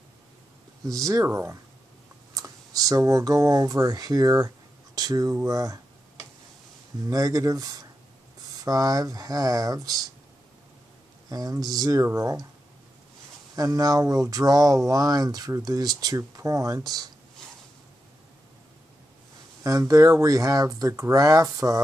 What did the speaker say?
0. So we'll go over here to negative 5 halves and 0. And now we'll draw a line through these 2 points. And there we have the graph of